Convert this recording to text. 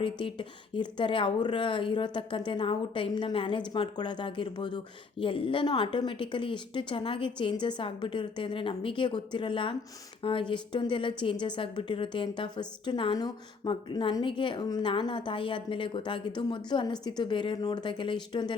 ರೀತಿ ಇರ್ತಾರೆ, ಅವ್ರು ಇರೋ ತಕ್ಕಂತೆ ನಾವು ಟೈಮನ್ನ ಮ್ಯಾನೇಜ್ ಮಾಡ್ಕೊಳ್ಳೋದಾಗಿರ್ಬೋದು, ಎಲ್ಲನೂ ಆಟೋಮೆಟಿಕಲಿ ಎಷ್ಟು ಚೆನ್ನಾಗಿ ಚೇಂಜಸ್ ಆಗಿಬಿಟ್ಟಿರುತ್ತೆ ಅಂದರೆ ನಮಗೆ ಗೊತ್ತಿರಲ್ಲ ಎಷ್ಟೊಂದೆಲ್ಲ ಚೇಂಜಸ್ ಆಗಿಬಿಟ್ಟಿರುತ್ತೆ ಅಂತ. ಫಸ್ಟ್ ನಾನು ನನಗೆ ನಾನು ತಾಯಿ ಆದಮೇಲೆ ಗೊತ್ತಾಗಿದ್ದು. ಮೊದಲು ಅನ್ನಿಸ್ತಿತ್ತು ಬೇರೆಯವ್ರು ನೋಡಿದಾಗೆಲ್ಲ ಇಷ್ಟೊಂದೆಲ್ಲ.